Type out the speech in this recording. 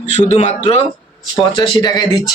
শুধুমাত্র 85 টাকায় দিচ্ছি।